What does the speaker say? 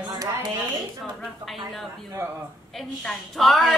Okay? Sobrang I love you. Oo. Anytime. Char!